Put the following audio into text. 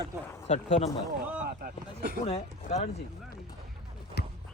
છઠ્ઠો નંબર કોણ હે? કરણસિંહ.